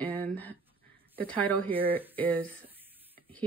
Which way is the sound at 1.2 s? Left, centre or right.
Centre.